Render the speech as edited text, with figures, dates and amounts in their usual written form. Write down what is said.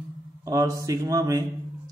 और सिग्मा में।